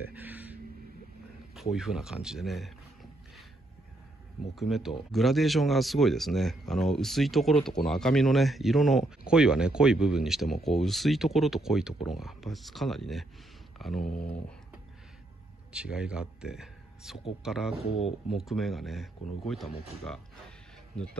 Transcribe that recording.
こういう風な感じでね、木目とグラデーションがすごいですね。薄いところとこの赤みのね、色の濃いはね、濃い部分にしても、こう薄いところと濃いところがやっぱかなりね、違いがあって、そこからこう木目がね、この動いた木が塗った。